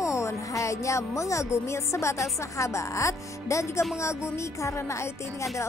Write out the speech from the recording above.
Hanya mengagumi sebatas sahabat dan juga mengagumi karena Ayu Ting Ting adalah